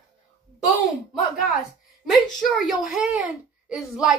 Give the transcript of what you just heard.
Boom, my guys, make sure your hand is like.